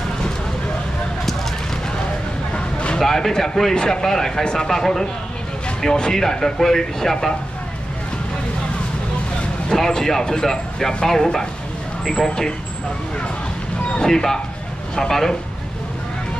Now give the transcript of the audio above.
来，要吃鲑鱼下巴来开300块的，纽西兰的鲑鱼下巴，超级好吃的，2包500，1公斤，400，300咯。